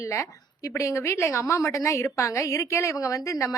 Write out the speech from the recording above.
இல்லை. இப்படி எங்கள் வீட்டில் எங்கள் அம்மா மட்டும்தான் இருப்பாங்க. இருக்கையில இவங்க வந்து இந்த